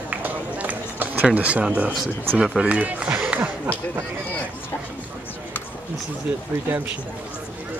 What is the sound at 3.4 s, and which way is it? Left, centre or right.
Speech, right.